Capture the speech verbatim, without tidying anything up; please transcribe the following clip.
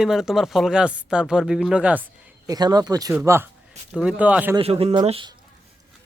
মানে তোমার ফল গাছ, তারপর বিভিন্ন গাছ এখানেও প্রচুর। বাহ, তুমি তো আসলে শৌখিন মানুষ।